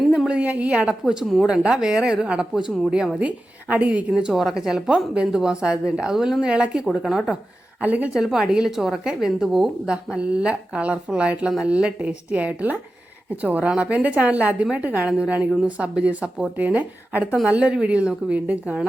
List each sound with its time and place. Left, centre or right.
0.3 s a woman's voice: centre
1.5 s a woman's voice: centre
4.2 s a woman's voice: centre
7.8 s a woman's voice: right
8.1 s a woman's voice: centre